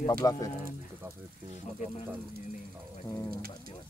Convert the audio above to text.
15 ya? Sekitar 1400-an. Ini.